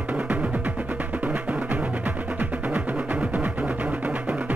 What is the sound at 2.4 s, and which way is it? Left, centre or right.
Music, right.